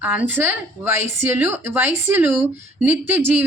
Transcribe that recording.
Answer వైశ్యులు. వైశ్యులు నిత్య జీవి.